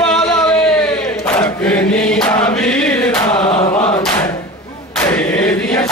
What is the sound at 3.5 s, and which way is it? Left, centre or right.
Chant, left.